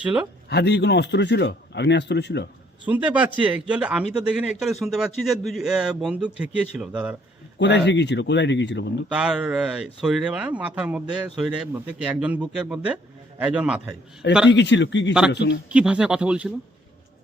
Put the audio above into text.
ছিল। হাতে কি কোনো অস্ত্র ছিল? আগ্নেয়াস্ত্র ছিল? শুনতে পাচ্ছি, অ্যাকচুয়ালি আমি তো দেখিনি, অ্যাকচুয়ালি শুনতে পাচ্ছি যে বন্দুক ঠেকিয়েছিল দাদার। কোথায় ঠেকিয়েছিল? কোথায় ঠেকিয়েছিল বন্ধু? তার শরীরে, মানে মাথার মধ্যে, শরীরের মধ্যে, কি একজন বুকের মধ্যে, একজন মাথায়। আচ্ছা, কি কি ছিল? কি কি ছিল তারা কি সঙ্গে? কি ভাষায় কথা বলছিল?